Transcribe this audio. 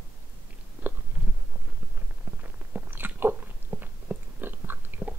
(no speech)